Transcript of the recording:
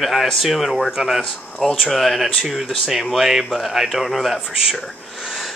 I assume it'll work on a Ultra and a 2 the same way, but I don't know that for sure.